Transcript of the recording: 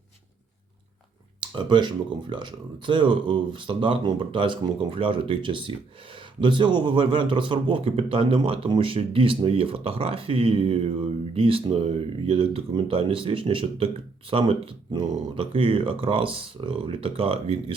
Першому камуфляжу. Це в стандартному британському камуфляжі тих часів. До цього варіанту розфарбовки питань немає, тому що дійсно є фотографії, дійсно є документальні свідчення, що саме, ну, такий окрас літака він.